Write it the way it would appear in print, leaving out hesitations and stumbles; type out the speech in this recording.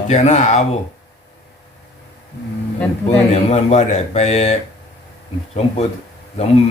จารณาเอา กันผู้ใด ปูเนี่ยมันว่าได้ไป สมปุสม